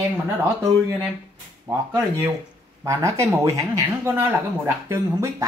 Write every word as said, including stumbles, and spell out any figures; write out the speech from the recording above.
Mà nó đỏ tươi nha anh em, bọt rất là nhiều, mà nó cái mùi hẳn hẳn của nó là cái mùi đặc trưng không biết tả.